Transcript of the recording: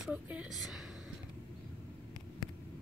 Focus.